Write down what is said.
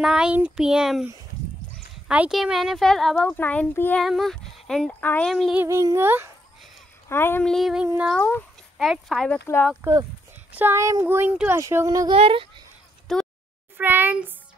9 p.m. I came NFL about 9 p.m. and I am leaving now at 5 o'clock. So I am going to Ashoknagar. To friends.